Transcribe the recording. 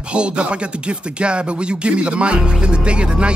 Hold up, I got the gift of gab, but will you give me the mic? In the day of the night.